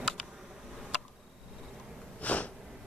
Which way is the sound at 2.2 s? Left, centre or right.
Left.